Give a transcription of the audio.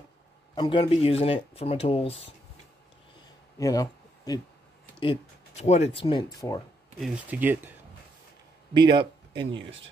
I'm going to be using it for my tools. You know, it's what it's meant for, is to get beat up and used.